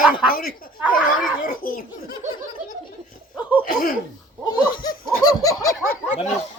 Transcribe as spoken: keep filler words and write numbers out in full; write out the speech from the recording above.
เอาดิเอาดิโอ้โห มัน